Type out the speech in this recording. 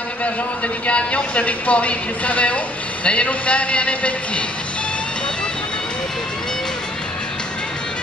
Bergeron, Denis Gagnon, Dominique Poirier, Christian Véro, Daniel Auclair et Alain Pelletier.